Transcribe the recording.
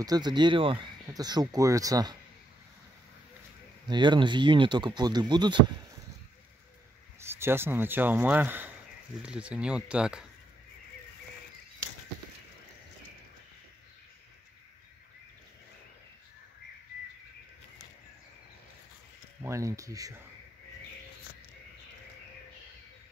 Вот это дерево, это шелковица. Наверное, в июне только плоды будут. Сейчас на начало мая выглядят они вот так. Маленькие еще.